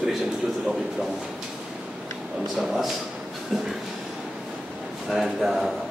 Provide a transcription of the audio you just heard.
Inspiration to choose the topic from Mr. Abbas. And